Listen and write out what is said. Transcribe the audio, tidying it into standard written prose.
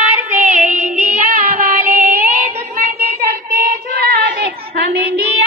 से इंडिया वाले, दुश्मन के छक्के छुड़ा दे हम इंडिया।